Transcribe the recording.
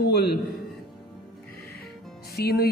Sino.